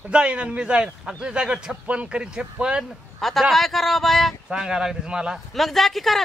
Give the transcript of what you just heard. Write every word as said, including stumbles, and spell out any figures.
जाईन आणि मी जाईन. आणि तुझ्या जागेवर छप्पन करीन छप्पन. आता काय करावं बाया? सांगा लागलीस मला. मग जा की करा.